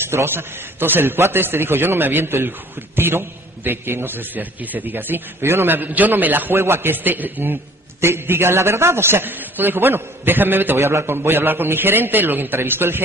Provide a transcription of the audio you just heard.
Destroza. Entonces el cuate este dijo, yo no me aviento el tiro de que, no sé si aquí se diga así, pero yo no me la juego a que este te diga la verdad, o sea, entonces dijo, bueno, déjame, voy a hablar con mi gerente, lo entrevistó el gerente.